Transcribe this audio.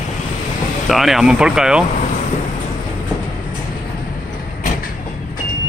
자, 안에 한번 볼까요?